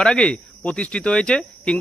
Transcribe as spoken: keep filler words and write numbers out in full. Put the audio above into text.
আগে প্রতিষ্ঠিত হয়েছে কিংবা।